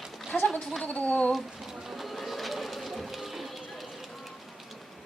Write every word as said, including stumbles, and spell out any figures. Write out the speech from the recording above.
다시 한번 두구두구두구.